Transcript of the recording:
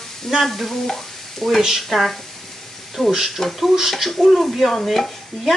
Na 2 łyżkach tłuszczu. Tłuszcz ulubiony. Ja